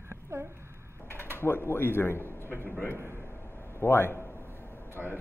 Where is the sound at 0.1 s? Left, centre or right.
Right.